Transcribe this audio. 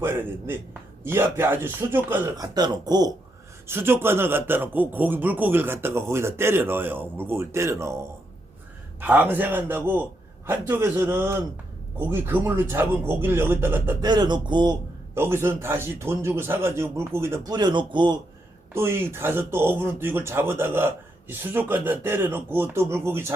해야 되는데 이 앞에 아주 수족관을 갖다 놓고 고기 물고기를 갖다가 거기다 때려 넣어요. 물고기를 때려 넣어. 방생한다고 한쪽에서는 고기 그물로 잡은 고기를 여기다 갖다 때려 놓고 여기서는 다시 돈 주고 사가지고 물고기다 뿌려 놓고 또 이 가서 또 어부는 또 이걸 잡아다가 이 수족관에다 때려 놓고 또 물고기.